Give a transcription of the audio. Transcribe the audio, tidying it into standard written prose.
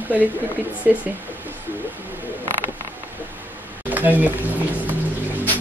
Kulit ni Pizzes eh. Ay, may.